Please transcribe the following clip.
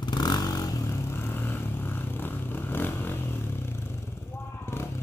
Wow.